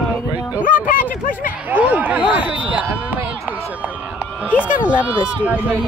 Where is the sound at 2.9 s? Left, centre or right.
Right.